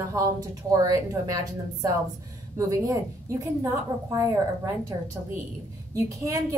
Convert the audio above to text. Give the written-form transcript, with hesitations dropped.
A home to tour it and to imagine themselves moving in. You cannot require a renter to leave. You can